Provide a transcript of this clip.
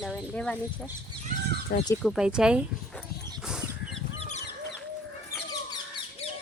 હવે લેવાની છે. તો ચીકુભાઈ જાય.